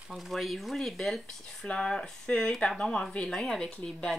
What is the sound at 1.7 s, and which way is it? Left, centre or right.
Speech, centre.